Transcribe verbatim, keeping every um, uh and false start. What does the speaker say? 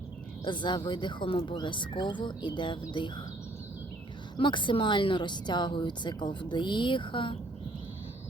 За видихом обов'язково йде вдих. Максимально розтягую цикл вдиха.